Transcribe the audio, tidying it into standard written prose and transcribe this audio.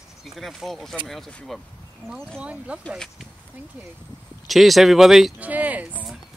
You can have port or something else if you want. Mulled wine, lovely. Thank you. Cheers, everybody. Cheers.